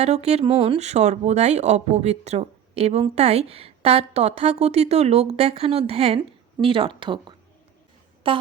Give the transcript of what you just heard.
বিচারকের মন সর্বদাই অপবিত্র এবং তাই তার তথাকথিত লোক দেখানো ধ্যান নিরর্থক।